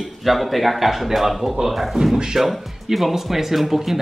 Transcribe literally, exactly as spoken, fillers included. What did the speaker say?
Já vou pegar a caixa dela, vou colocar aqui no chão e vamos conhecer um pouquinho dela.